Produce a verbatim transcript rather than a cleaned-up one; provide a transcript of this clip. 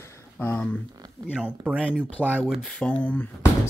Um, you know, brand new plywood, foam.